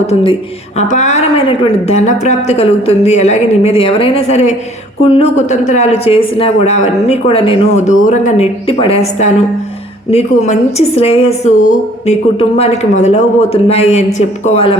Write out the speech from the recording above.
అవుతుంది. అపారమైనటువంటి ధనప్రాప్తి కలుగుతుంది. అలాగే నీ మీద ఎవరైనా సరే కుళ్ళు కుతంత్రాలు చేసినా కూడా అవన్నీ కూడా నేను దూరంగా నెట్టి పడేస్తాను. నీకు మంచి శ్రేయస్సు నీ కుటుంబానికి మొదలవబోతున్నాయి అని చెప్పుకోవాలి.